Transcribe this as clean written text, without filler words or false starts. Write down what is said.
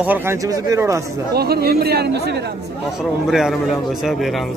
Oxiri qancha bo'lsa beraverasizlar? Oxiri 11,5 bo'lsa beramiz. Oxiri 11,5 million bo'lsa beramiz.